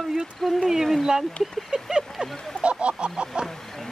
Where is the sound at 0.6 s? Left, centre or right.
Centre.